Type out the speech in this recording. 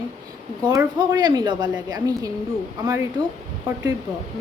গৰ্ব কৰি আমি ল'ব লাগে। আমি হিন্দু, আমাৰ এইটো কৰ্তব্য।